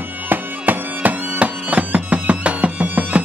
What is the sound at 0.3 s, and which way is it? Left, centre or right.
Music, right.